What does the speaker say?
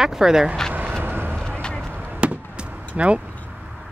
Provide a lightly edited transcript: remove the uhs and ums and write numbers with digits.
Back further. Nope.